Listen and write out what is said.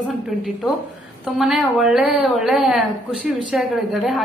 2022 ತುಂಬಾನೇ ಒಳ್ಳೆ ಒಳ್ಳೆ ಖುಷಿ ವಿಷಯಗಳಿದ್ದಾವೆ.